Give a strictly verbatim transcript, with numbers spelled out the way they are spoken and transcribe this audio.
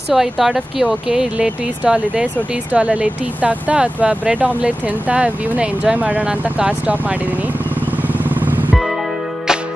So I thought of Ki okay, ಇಲ್ಲೇ tea stall ಇದೆ, so tea ಸ್ಟಾಲಲ್ಲಿ tea ತಾಕ್ತಾ ಅಥವಾ bread omelette ತಿಂತಾ ವ್ಯೂನ enjoy ಮಾಡೋಣ ಅಂತ ಕಾರ್ ಸ್ಟಾಪ್ ಮಾಡಿದ್ದೀನಿ.